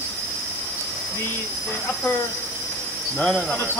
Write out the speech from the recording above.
The upper No.